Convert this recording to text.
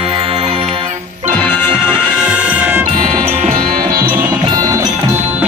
(no speech)